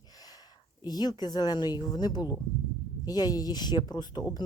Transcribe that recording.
Гілки зеленої не було. Я її ще просто обновила.